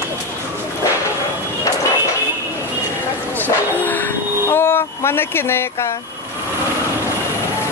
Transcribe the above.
О, манекенека.